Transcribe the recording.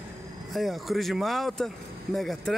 Aí, ó, Cruz de Malta, Megatran.